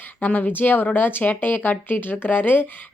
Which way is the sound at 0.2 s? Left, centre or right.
Left.